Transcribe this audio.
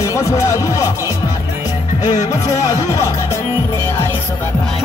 Masoya a duba. Masoya a duba.